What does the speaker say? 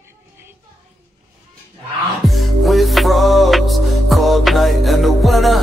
With frost, cold night and the winter.